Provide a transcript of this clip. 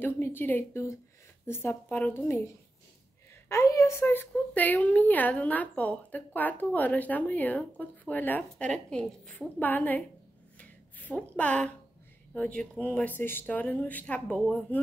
Dormi direito do sábado para o domingo. Aí eu só escutei um miado na porta, 4 horas da manhã. Quando fui olhar, era quem? Fubá, né? Fubá. Eu digo, essa história não está boa.